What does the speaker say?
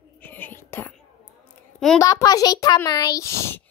Deixa eu ajeitar. Não dá pra ajeitar mais.